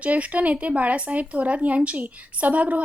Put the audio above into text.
ज्येष्ठ नेते बाळासाहेब थोरात यांची सभागृहात.